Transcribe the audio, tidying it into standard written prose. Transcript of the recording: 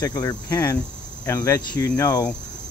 Particular pen and let you know.